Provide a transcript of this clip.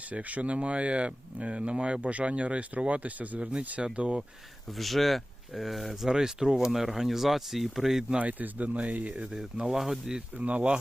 Якщо немає бажання реєструватися, зверніться до вже зареєстрованої організації і приєднайтесь до неї, налагодіть.